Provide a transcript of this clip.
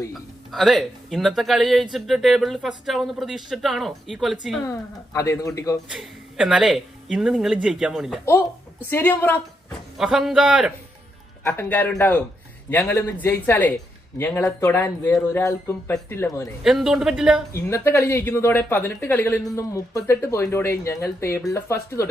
അതെ, ഇന്നത്തെ കളി ജയിച്ചിട്ട് ടേബിളിൽ ഫസ്റ്റ് ആവുമെന്ന് പ്രതീക്ഷിച്ചിട്ടാണോ ഈ കൊലച്ചിരി? അതേന്ന് കൂട്ടിക്കോ. എന്നാലേ ഇന്ന് നിങ്ങൾ ജയിക്കാൻ പോണില്ല. ഓ ശരി അമ്പ്ര. അഹങ്കാരം അഹങ്കാരം ഉണ്ടാവും. ഞങ്ങൾ ഇന്ന് ജയിച്ചാലേ ഞങ്ങളെ തൊടാൻ വേറൊരാൾക്കും പറ്റില്ല മോനെ. എന്തുകൊണ്ട് പറ്റില്ല? ഇന്നത്തെ കളി ജയിക്കുന്നതോടെ 18 കളികളിൽ നിന്നും 38 പോയിന്റോടെ ഞങ്ങൾ ടേബിളിലെ ഫസ്റ്റ്.